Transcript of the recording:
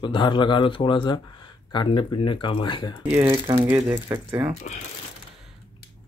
तो धार लगा लो थोड़ा सा, काटने पीटने काम आएगा। ये है कंघी, देख सकते हैं।